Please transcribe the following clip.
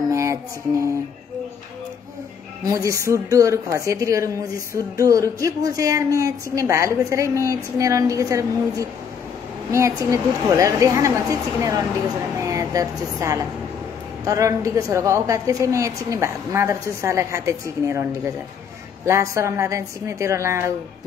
म्या चिक्ने मुजी सुड्डोहरू खसेतिरीहरू मुजी सुड्डोहरू के बोल्छ यार म्या चिक्ने भालुको छोरा म्या चिक्ने रन्डीको छोरा मुजी म्या चिक्ने दुध खोलेर देखान भन्छ चिक्ने रन्डीको छोरा म्या दर्चु साला। तर रन्डीको छोराको औकात के छ म्या चिक्ने मादर चुसाला खाते चिक्ने रन्डीको छोरा लाज शरम लाग्दैन चिक्ने तेरो लाँडो।